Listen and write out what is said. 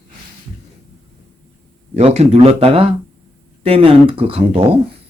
이렇게 눌렀다가 떼면 그 강도.